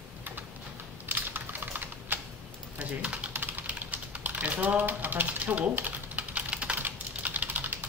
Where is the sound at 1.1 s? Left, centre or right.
Right.